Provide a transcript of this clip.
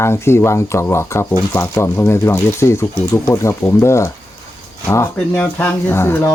างที่วังจอกหลอกครับผม ฝากต้อนพ่อแม่พี่น้องเอฟซีทุกผู้ทุกคนครับผมเด้อ เอา เป็นแนวทางซื่อๆ เรา